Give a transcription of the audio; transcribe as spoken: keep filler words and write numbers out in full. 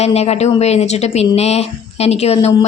എന്നെക്കാട്ടി മുമ്പ് എഴുന്നേറ്റിട്ട് പിന്നെ എനിക്ക് വന്ന് ഉമ്മ.